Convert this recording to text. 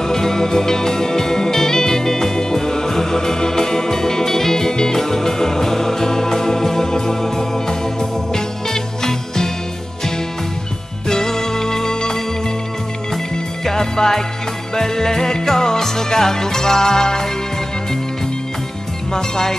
Tu che fai più belle cose che tu fai, ma fai.